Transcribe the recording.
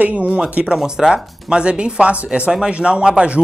Tenho um aqui para mostrar, mas é bem fácil, é só imaginar um abajur.